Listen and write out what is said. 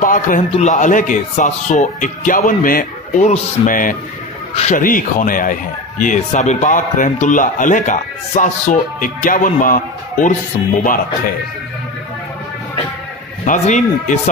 पाक रहमतुल्लाह अलैह के 751वें उर्स में शरीक होने आए हैं। ये साबिर पाक रहमतुल्लाह अलैह का 751वां उर्स मुबारक है। नाजरीन, इस।